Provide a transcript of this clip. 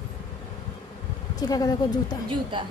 Chica का देखो जूता। जूता।